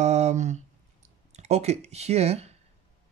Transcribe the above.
Okay, here.